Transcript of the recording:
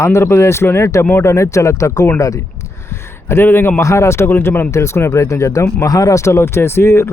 ఆంధ్రప్రదేశ్లోనే టమోటా అనేది చాలా తక్కువ ఉండాలి. అదేవిధంగా మహారాష్ట్ర గురించి మనం తెలుసుకునే ప్రయత్నం చేద్దాం. మహారాష్ట్రలో వచ్చేసి